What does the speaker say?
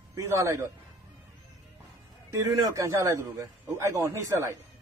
ပေးသွားလိုက်တော့ တေတွင်းနဲ့ကန်ချလိုက်သလိုပဲ အခုအဲ့ကောင်နှိပ်စက်လိုက်တယ်။